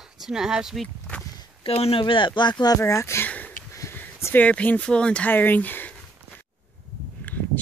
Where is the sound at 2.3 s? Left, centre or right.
Left.